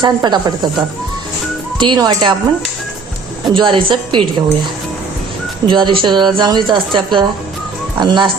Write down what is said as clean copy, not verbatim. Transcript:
छान पटापट करतात. 3 वाट्या आपण ज्वारीचं पीठ घेऊया. ज्वारी शरीराला चांगलीच असते आपल्याला आणि नाश्ता.